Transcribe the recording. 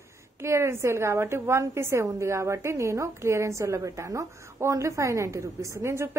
Clearance sale కాబట్టి one పీసే ఉంది కాబట్టి నేను క్లియరెన్స్ సేల్ లో పెట్టాను. Only 590 rupees. నేను.